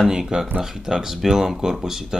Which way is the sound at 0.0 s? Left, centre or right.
Centre.